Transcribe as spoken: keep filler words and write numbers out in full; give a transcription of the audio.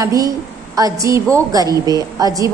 भी अजीबो गरीब है। अजीब।